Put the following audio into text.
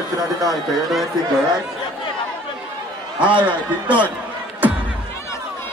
The night, you know the thing, right? Alright, it's done.